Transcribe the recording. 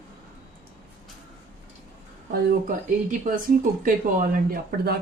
అది ఒక 80% కుక్ అయిపోవాలండి. అప్పటిదాకా.